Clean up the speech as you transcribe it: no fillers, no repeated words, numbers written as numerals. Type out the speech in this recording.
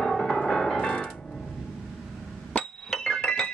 (no speech)